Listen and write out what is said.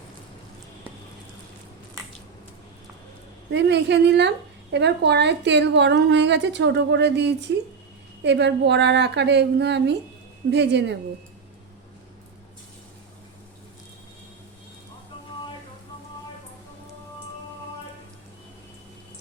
মেখে নিলাম। এবার কড়াইয়ের তেল গরম হয়ে গেছে, ছোট করে দিয়েছি। এবার বড়ার আকারে এগুলো আমি ভেজে নেব।